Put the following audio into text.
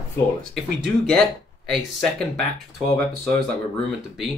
Flawless. If we do get a second batch of 12 episodes like we're rumored to be,